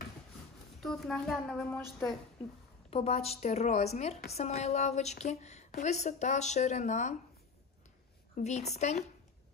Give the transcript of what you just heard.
Тут наглядно ви можете побачити розмір самої лавочки, висота, ширина, відстань.